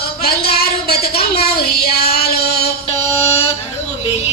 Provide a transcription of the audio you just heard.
బంగారు బతుకమ్మ ఉయ్యాలో.